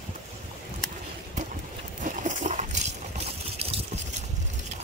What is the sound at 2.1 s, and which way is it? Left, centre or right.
Coin, right.